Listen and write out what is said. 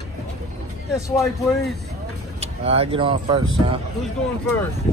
This way, please. I get on first, huh? Who's going first?